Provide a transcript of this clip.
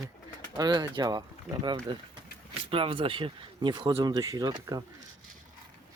Ale działa, naprawdę. Sprawdza się, nie wchodzą do środka.